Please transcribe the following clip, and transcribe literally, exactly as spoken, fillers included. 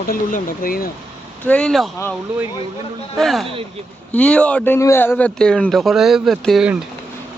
ഹോട്ടലിന്റെ ഉള്ളുണ്ടോ ട്രെയിനോ? ട്രെയിനോ? ആ, ഉള്ളു പോയിരിക്കും, ഉള്ളിന്റെ ഉള്ളിൽ. ഈ ഹോട്ടലിന് വേറെ പ്രത്യേകത ഉണ്ട്, കുറേ പ്രത്യേകത ഉണ്ട്.